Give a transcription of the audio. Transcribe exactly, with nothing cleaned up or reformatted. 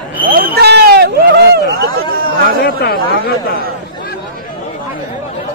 भागता भागता।